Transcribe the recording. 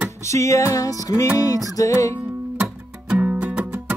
She asked me today.